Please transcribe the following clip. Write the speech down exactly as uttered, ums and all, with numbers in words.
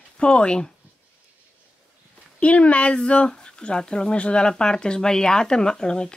Poi il mezzo, scusate, l'ho messo dalla parte sbagliata, ma lo metto.